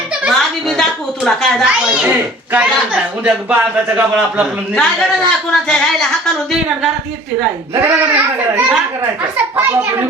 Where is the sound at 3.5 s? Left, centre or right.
Right.